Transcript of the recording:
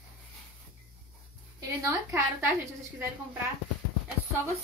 Ele não é caro, tá, gente? Se vocês quiserem comprar, é só vocês.